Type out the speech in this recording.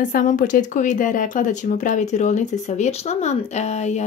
Na samom početku videa rekla da ćemo praviti rolnice sa viršlama. Ja